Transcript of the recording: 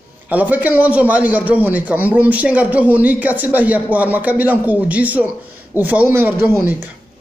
Halafu eke ngwandzo mali ngaridjo hunika, mdrumshe ngaridjo hunika, tsi bahi yapvo harumwa kabila nkuu djiso, ufaume ngaridjo hunika.